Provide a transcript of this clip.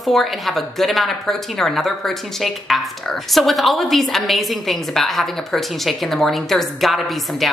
Before and have a good amount of protein or another protein shake after. So with all of these amazing things about having a protein shake in the morning, there's gotta be some